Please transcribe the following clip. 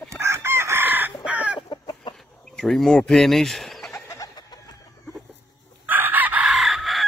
Three more pennies.